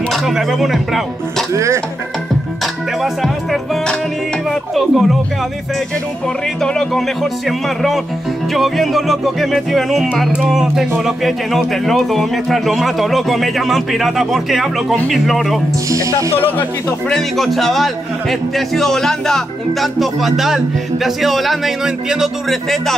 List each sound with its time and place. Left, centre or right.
0.1 s a man's voice: centre
1.5 s speech: right
2.6 s music: centre
4.5 s a man's voice: centre
6.6 s a man's voice: centre
15.9 s speech: right
16.3 s speech: left
17.1 s a man's voice: centre